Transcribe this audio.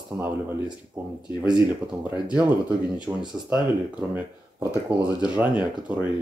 Останавливали, если помните, и возили потом в райотдел, и в итоге ничего не составили, кроме протокола задержания, который